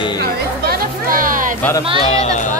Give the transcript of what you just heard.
It's butterflies. Butterflies.